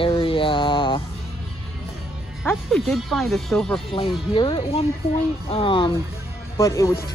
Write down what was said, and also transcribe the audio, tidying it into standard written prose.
Area. I actually did find a silver flame here at one point, but it was